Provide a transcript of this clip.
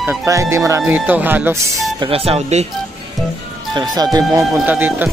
Pag Friday marami ito, halos taga Saudi. Taga Saudi pumupunta dito.